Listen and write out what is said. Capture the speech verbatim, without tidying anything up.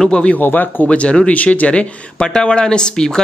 અનુભવી હોવા ખૂબ જરૂરી છે, જ્યારે પટાવાળા અને સ્પીકર.